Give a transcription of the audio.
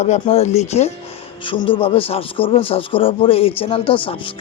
আপনারা লিখে সুন্দরভাবে সার্চ করবেন। সার্চ করার পরে এই চ্যানেলটা।